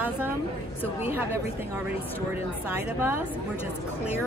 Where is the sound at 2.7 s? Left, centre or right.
Centre.